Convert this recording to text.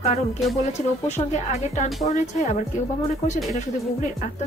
কারণ কেউ বলেছেন অপুর সঙ্গে আগের টানপোড়েনের ছায়া, আবার কেউ বা মনে করছেন এটা শুধু বুবলির।